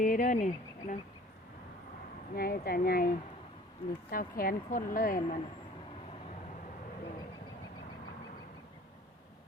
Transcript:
เด้อนี่นะ ใหญ่จ้ะใหญ่ นี่เท่าแขนคนเลยมัน